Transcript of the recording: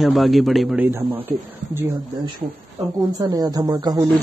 अब आगे बड़े बड़े धमाके। जी हाँ दर्शकों, अब कौन सा नया धमाका होने।